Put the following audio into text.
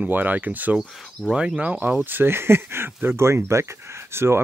White Icon. So right now I would say they're going back. So.